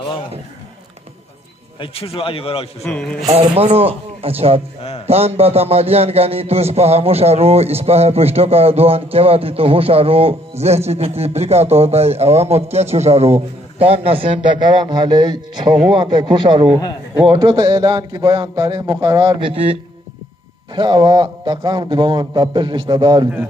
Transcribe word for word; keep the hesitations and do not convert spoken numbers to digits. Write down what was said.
ارمانو اچھا تان با تمالیان گانی تو اسپا هموشا رو اسپا پشتو کار دوان کواتی تو هوشا رو زهچی دیتی بریکا تو دای عوامت کیا چوشا رو تان نسین ڈکران حالی چھوغوان تے خوشا رو ووٹو تے اعلان کی بیان تاریخ مقرر بیتی اوا تقام دی بمان تپش رشتہ دار بیتی۔